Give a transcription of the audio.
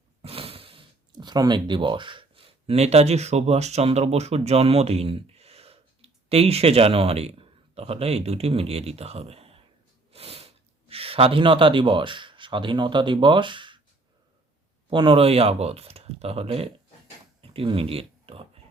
শ্রমিক দিবস। নেতাজি সুভাষচন্দ্র বসুর জন্মদিন 23শে জানুয়ারি, তাহলে এই দুটি মিলিয়ে দিতে হবে। স্বাধীনতা দিবস, স্বাধীনতা দিবস 15ই আগস্ট, তাহলে এটি মিলিয়ে দিতে হবে।